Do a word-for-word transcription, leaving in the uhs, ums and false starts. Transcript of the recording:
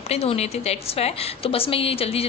कपड़े धोने थे, that's why. तो बस मैं ये जल्दी।